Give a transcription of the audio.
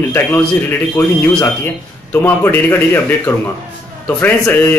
Technology related कोई भी news आती है तो मैं आपको डेली का डेली अपडेट करूंगा। तो फ्रेंड्स,